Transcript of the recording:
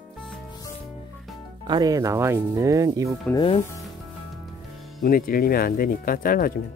아래에 나와 있는 이 부분은 눈에 찔리면 안 되니까 잘라주면.